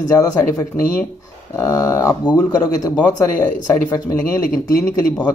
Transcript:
ज़्यादा side effect नहीं है। आप गूगल करोगे तो बहुत सारे साइड इफेक्ट्स मिलेंगे, लेकिन क्लिनिकली बहुत।